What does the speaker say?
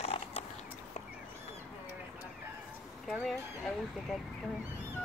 Come here. Oh, he's dickhead. Come here.